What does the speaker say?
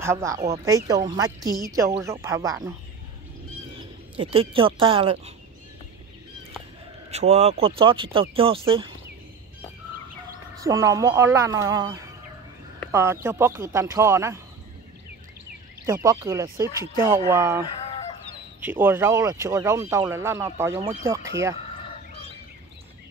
Phá vạ ở bây giờ mà chỉ cho rau phá vạ nó thì tôi cho ta rồi chúa cô gió chỉ tao cho sư xong nó mua online nó cho bó cử tàn trò nè cho bó cử là sư chỉ cho và chỉ ô rau là chỉ ô rau tao là nó tao giống mất cho kia.